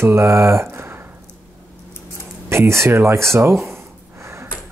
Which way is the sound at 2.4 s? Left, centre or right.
Right.